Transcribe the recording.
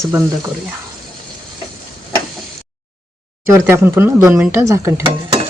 बंद करूया. त्यावरती आपण पुन्हा 2 मिनटं झाकण ठेवूया.